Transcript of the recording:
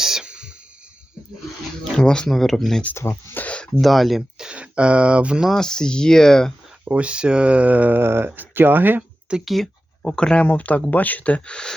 Власного виробництва. Далі. В нас є ось тяги такі окремо, так, бачите.